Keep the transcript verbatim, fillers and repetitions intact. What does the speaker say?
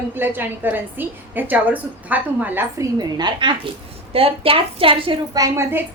Clutch आणि currency याच्यावर सुद्धा तुम्हाला फ्री मिळणार आहे. तर त्याच चारशे रुपयामध्येच.